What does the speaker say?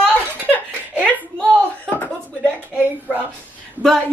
It's more hookers where that came from. But